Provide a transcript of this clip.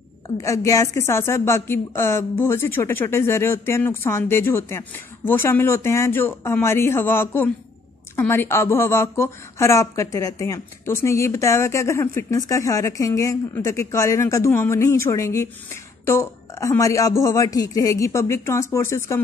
Gas के साथ साथ बाकी बहुत से छोटे छोटे ज़र्रे होते हैं, नुकसानदेह जो होते हैं, वो शामिल होते हैं, जो हमारी हवा को, हमारी आबो हवा को ख़राब करते रहते हैं। तो उसने ये बताया हुआ कि अगर हम फिटनेस का ख्याल रखेंगे, मतलब कि काले रंग का धुआं वो नहीं छोड़ेंगी, तो हमारी आबो हवा ठीक रहेगी। पब्लिक ट्रांसपोर्ट से उसका।